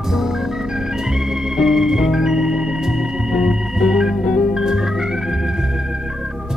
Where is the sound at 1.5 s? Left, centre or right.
Centre.